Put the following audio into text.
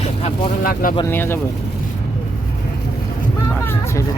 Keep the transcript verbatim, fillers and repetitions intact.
হ্যাঁ, পরে লাগলে আবার নিয়ে যাবে। বাসা ছেড়ে।